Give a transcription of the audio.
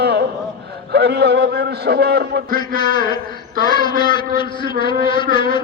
আল্লাহ, আমাদের সবার থেকে তওবা করছি। বাবা।